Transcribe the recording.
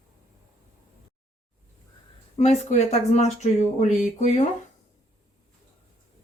Миску я так змащую олійкою.